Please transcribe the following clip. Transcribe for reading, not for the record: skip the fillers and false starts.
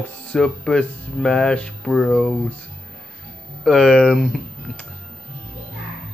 Super Smash Bros.